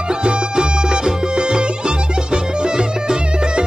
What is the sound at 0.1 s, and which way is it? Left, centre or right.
Music, right.